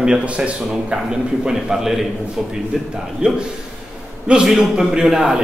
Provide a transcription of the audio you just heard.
Cambiato sesso non cambiano più, poi ne parleremo un po' più in dettaglio. Lo sviluppo embrionale.